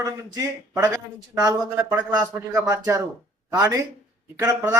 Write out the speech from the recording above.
నుంచి పడకల నుంచి 400 పడకల హాస్పిటల్గా మార్చారు. కానీ ఇక్కడ ప్రధాన